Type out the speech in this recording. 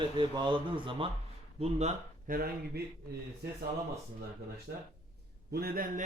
Bağladığınız zaman bundan herhangi bir ses alamazsınız arkadaşlar. Bu nedenle.